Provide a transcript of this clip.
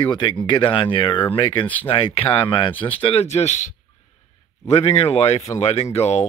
What they can get on you or making snide comments instead of just living your life and letting go.